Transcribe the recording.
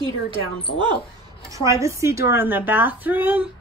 Heater down below. Privacy door in the bathroom.